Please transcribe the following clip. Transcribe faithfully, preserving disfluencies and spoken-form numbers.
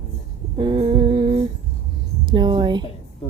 อืม โดย แปดต้น.